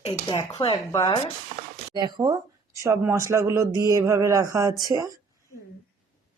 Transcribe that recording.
এই দেখো একবার, দেখো সব মশলাগুলো দিয়ে এভাবে রাখা আছে।